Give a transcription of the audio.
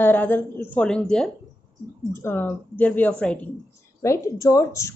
Rather following their way of writing, right? George.